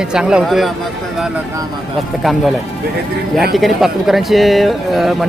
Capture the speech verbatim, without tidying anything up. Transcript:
चांगला होतोय? मस्त झालं काम आता. मस्त काम झालंय. या ठिकाणी पातुरकरांचे अ, म्हणणं.